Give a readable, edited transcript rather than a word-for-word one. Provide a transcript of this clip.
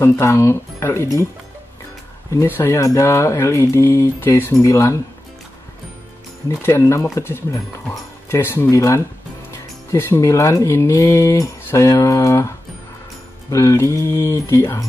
Tentang LED. Ini saya ada LED C9. Ini C6 apa C9? Oh, C9. C9 ini saya beli di